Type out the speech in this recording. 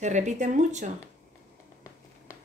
¿Se repiten mucho?